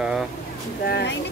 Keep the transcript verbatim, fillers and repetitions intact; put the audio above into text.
Juga.